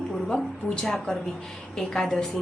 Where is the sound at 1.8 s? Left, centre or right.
Centre.